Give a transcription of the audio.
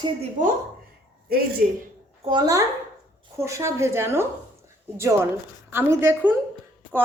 দিব এই যে কলার খোসা ভেজানো জল। আমি দেখুন।